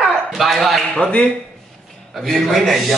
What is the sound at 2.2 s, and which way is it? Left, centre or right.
Speech, centre.